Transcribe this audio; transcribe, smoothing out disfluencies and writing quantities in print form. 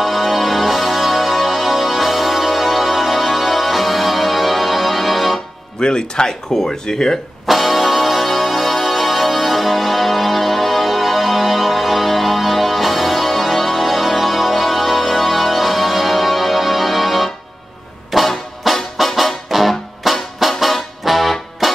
Really tight chords, you hear it?